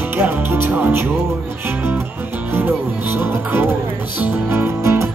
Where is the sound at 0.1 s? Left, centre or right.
Right.